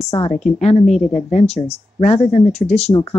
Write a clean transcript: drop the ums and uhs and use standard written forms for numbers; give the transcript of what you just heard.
Episodic and animated adventures, rather than the traditional.